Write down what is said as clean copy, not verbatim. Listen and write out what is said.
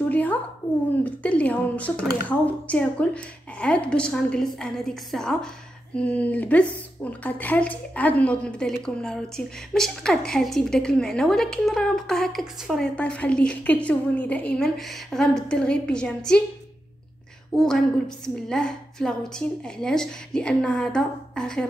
ليها ونبدل ليها ونمشط ليها وتاكل، عاد باش غنجلس أنا ديك الساعة نلبس ونقاد حالتي، عاد نوض نبدا لكم la routine. ماشي نقاد حالتي بداك المعنى، ولكن راه غنبقى هكاك صفريطه بحال اللي كتشوفوني دائما. غنبدل غير بيجامتي وغنقول بسم الله في la routine. علاش؟ لأن هذا آخر.